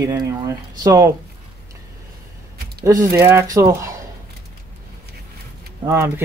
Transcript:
Anyway, so this is the axle. Because